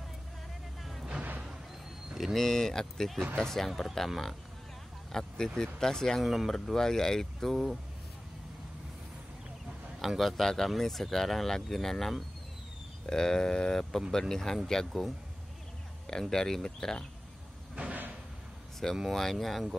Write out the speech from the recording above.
Ini aktivitas yang pertama. Aktivitas yang nomor dua yaitu anggota kami sekarang lagi nanam pembenihan jagung yang dari mitra. Semuanya anggota.